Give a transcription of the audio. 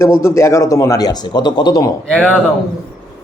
বলতে বলতে 11তম নারী আসছে। কততম? 11তম।